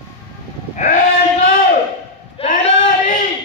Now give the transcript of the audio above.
Hey, go!